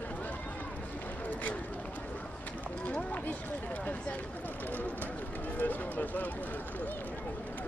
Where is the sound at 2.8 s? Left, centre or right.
Left.